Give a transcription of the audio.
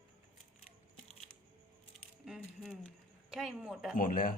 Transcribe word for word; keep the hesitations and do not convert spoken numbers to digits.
อือหือใช่หมดอะ หมดแล้ว